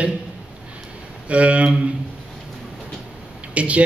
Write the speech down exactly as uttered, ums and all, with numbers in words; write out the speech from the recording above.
Um, Etienne.